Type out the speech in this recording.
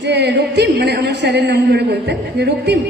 যে রক্তিম, মানে আমার স্যারের নাম ধরে বলতেন যে রক্তিম।